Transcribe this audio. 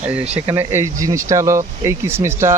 সেখানে এই জিনিসটা হলো, এই কিশমিশটা।